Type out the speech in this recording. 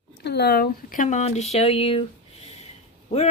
Hello, come on to show you. We're